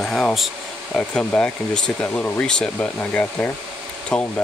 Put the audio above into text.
The house, come back and just hit that little reset button I got there. Told them.